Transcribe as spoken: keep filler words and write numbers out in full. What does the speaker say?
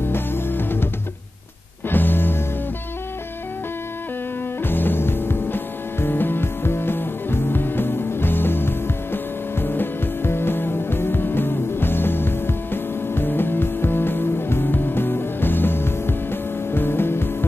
(no speech)